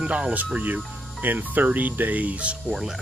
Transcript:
Dollars for you in 30 days or less.